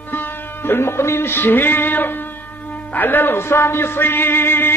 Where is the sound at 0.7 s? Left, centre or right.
Left.